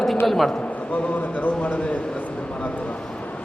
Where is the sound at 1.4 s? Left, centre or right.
Left.